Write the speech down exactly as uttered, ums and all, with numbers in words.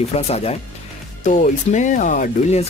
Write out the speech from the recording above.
Difference आ जाए। तो इसमें डुअल लेंस।